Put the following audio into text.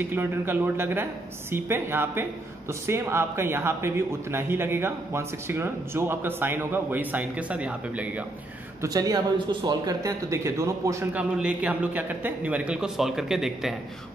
Kilonewton का load लग रहा है सी पे यहाँ पे, तो सेम आपका यहाँ पे भी उतना ही लगेगा 160 किलोन्यूटन। जो आपका साइन होगा वही साइन के साथ यहाँ पे भी लगेगा। तो चलिए अब हम इसको सॉल्व करते हैं। तो देखिए दोनों पोर्शन का हम लोग लेके हम लोग क्या करते हैं, न्यूमेरिकल को सॉल्व करके देखते हैं।